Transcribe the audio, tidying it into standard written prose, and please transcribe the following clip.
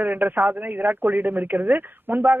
என்ற சாதனை விராட் கோலியிடம் இருக்கிறது. முன்பாக.